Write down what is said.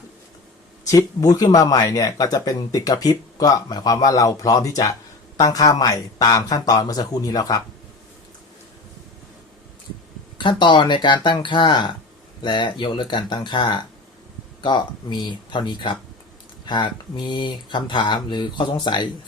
ชิปบูตขึ้นมาใหม่เนี่ยก็จะเป็นติดกระพริบก็หมายความว่าเราพร้อมที่จะตั้งค่าใหม่ตามขั้นตอนเมื่อสักครู่นี้แล้วครับ ขั้นตอนในการตั้งค่าและยกเลิกการตั้งค่า ก็มีเท่านี้ครับ หากมีคำถามหรือข้อสงสัย